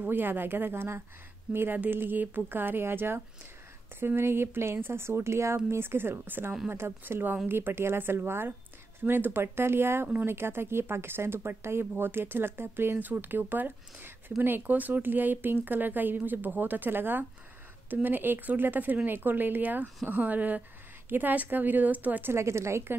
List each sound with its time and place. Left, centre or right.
0.1 s speech: right
22.3 s speech: right